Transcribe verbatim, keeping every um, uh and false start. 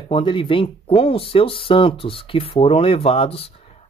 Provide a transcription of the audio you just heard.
Quando ele vem com os seus santos que foram levados.